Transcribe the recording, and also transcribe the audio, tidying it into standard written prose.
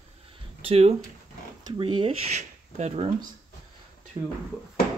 2, 3-ish bedrooms, 2,